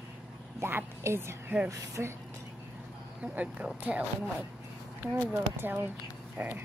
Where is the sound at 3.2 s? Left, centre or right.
Right.